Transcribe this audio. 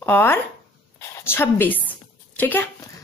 और 26, ठीक है।